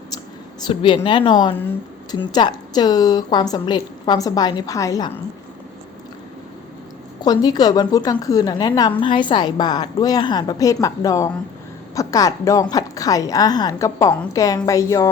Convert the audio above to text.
สุดเหวี่ยงแน่นอนถึงจะเจอความสำเร็จความสบายในภายหลัง คนที่เกิดวันพุธกลางคืนแนะนำให้ใส่บาตรด้วยอาหารประเภทหมักดอง ผักกาดดองผัดไข่อาหารกระป๋องแกงใบยอ